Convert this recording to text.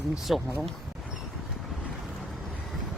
ส่งลง